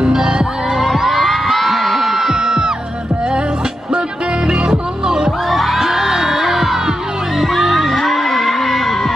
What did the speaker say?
But baby, who?